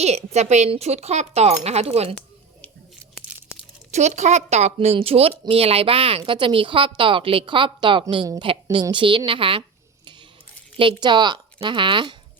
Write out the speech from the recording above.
จะเป็นชุดครอบตอกนะคะ ทุกคน ชุดครอบตอก1ชุดมีอะไรบ้าง ก็จะมีครอบตอกเหล็กครอบตอก1แผ่น1ชิ้นนะคะ เหล็กเจาะนะคะ